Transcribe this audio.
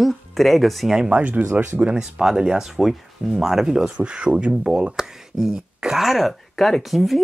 Entrega, assim, a imagem do Slash segurando a espada, aliás, foi maravilhosa, foi show de bola. E, cara, que